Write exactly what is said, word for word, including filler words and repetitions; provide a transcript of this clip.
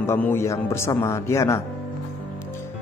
Hambamu yang bersama Diana.